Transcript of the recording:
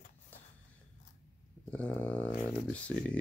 Let me see.